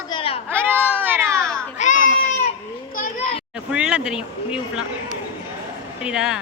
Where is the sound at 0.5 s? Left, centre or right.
Centre.